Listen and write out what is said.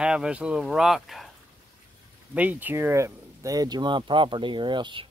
Have this little rock beach here at the edge of my property, or else.